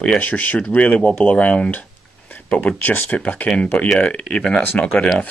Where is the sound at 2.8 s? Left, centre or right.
Left; by 4.6 s centre.